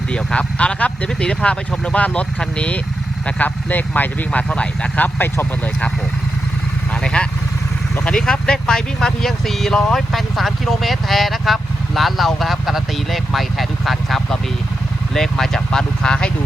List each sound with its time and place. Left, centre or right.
0.1 s speech: centre
6.9 s speech: centre